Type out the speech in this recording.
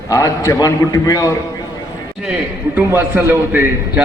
आज चव्हाण कुटुंबियावर कुटुंब वात्सल्य होते.